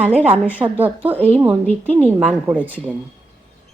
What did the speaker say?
সালে রামেশ্বর দত্ত এই মন্দিরটি নির্মাণ করেছিলেন।